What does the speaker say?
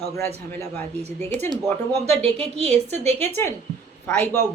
ঝগড়া ঝামেলা বাঁধিয়েছে। দেখেছেন bottom of the ডেকে কি এসছে দেখেছেন? Five of